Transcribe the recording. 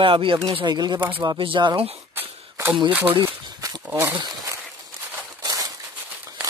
मैं अभी अपनी साइकिल के पास वापस जा रहा हूँ और मुझे थोड़ी और।